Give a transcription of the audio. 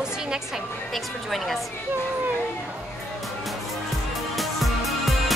We'll see you next time. Thanks for joining us. Yay!